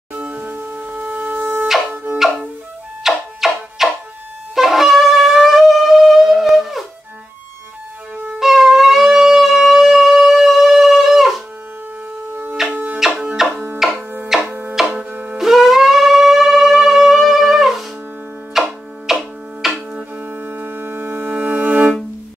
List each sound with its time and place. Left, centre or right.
0.1 s music: right
3.0 s music: centre
4.6 s shofar: centre
8.4 s shofar: centre
12.7 s music: right
13.4 s music: centre
14.5 s music: right
14.9 s music: right
15.3 s shofar: centre
18.5 s tick-tock: centre
19.9 s music: right